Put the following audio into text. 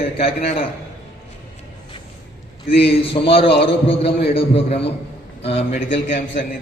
కాకినాడ ఇది సుమారు 6వ ప్రోగ్రాము, 7వ programme, medical camps అన్ని.